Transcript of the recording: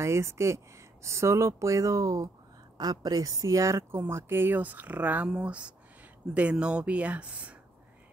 Es que solo puedo apreciar como aquellos ramos de novias.